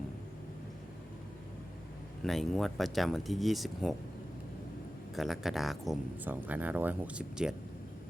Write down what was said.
ในงวดประจำวันที่ 26 กรกฎาคม 2567